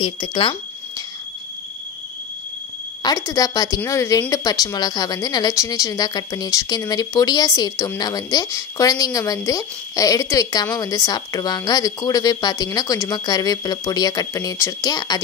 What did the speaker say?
சேர்த்துக்கலாம். அடுத்ததாக பார்த்திங்கன்னா ஒரு 2 பச்சை மிளகா வந்து நல்லா சின்ன சின்னதாக கட் பண்ணி வச்சுருக்கேன். இந்த மாதிரி பொடியாக சேர்த்தோம்னா வந்து குழந்தைங்க வந்து எடுத்து வைக்காமல் வந்து சாப்பிட்ருவாங்க. அது கூடவே பார்த்திங்கன்னா கொஞ்சமாக கருவேப்பிலை பொடியாக கட் பண்ணி வச்சுருக்கேன்.